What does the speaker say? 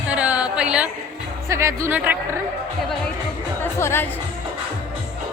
तर पहिलं सगळ्यात जुनं ट्रॅक्टर हे बघा, इथे बघू शकता स्वराज.